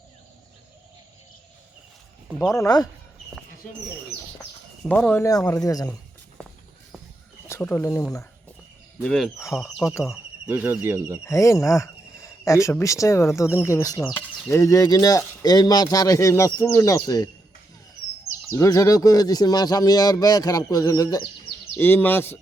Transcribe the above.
বড় না? বড় হইলে আমার দিয়ে যান, ছোট হইলে নিব না। নেবেন? হ, কত? 200 দিয়ে যান। হে না, 120 টাকা করে তো ওদিনকে বেচলো। এই যে কিনা এই মাছ আর এই মাছ তুলুন আছে, 200 টাকা করে দিছি মাছ। আমি আর ব্যয় খারাপ করে দিলাম এই মাছ।